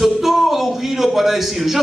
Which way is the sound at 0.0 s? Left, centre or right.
Centre.